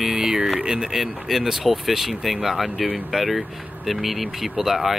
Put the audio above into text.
Or in this whole fishing thing that I'm doing better than meeting people that I